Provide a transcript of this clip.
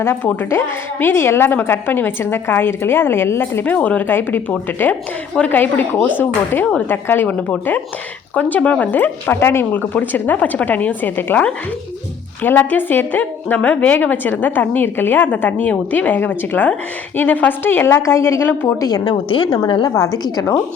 போட்டுட்டு மீதி எல்லாம் நம்ம கட் பண்ணி வச்சுருந்த காய் இருக்கு இல்லையா, அதில் எல்லாத்துலேயுமே ஒரு ஒரு கைப்பிடி போட்டுட்டு ஒரு கைப்பிடி கோசும் போட்டு ஒரு தக்காளி ஒன்று போட்டு கொஞ்சமாக வந்து பட்டாணி உங்களுக்கு பிடிச்சிருந்தா பச்சை பட்டாணியும் சேர்த்துக்கலாம். எல்லாத்தையும் சேர்த்து நம்ம வேக வச்சுருந்த தண்ணி இருக்கு இல்லையா, அந்த தண்ணியை ஊற்றி வேக வச்சுக்கலாம். இதை ஃபஸ்ட்டு எல்லா காய்கறிகளும் போட்டு எண்ணெய் ஊற்றி நம்ம நல்லா வதக்கிக்கணும்.